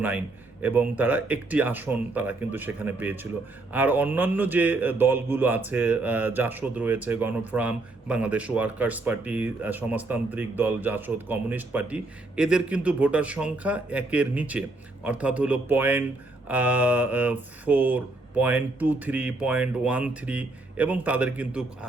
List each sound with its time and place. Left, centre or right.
0.6 s a man's voice: centre